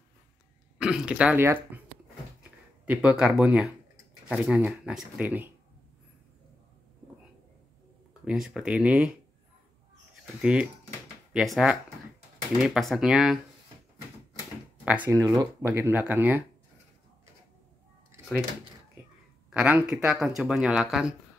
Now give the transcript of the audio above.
Kita lihat tipe karbonnya, saringannya. Nah, seperti ini. Kemudian seperti ini. Seperti biasa, ini pasangnya pasin dulu bagian belakangnya. Klik. Oke. Sekarang kita akan coba nyalakan.